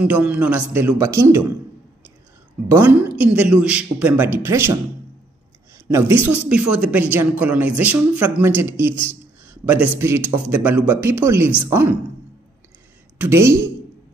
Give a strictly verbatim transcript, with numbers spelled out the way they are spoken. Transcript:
Kingdom known as the Luba Kingdom, born in the lush Upemba Depression. Now this was before the Belgian colonization fragmented it, but the spirit of the Baluba people lives on. Today,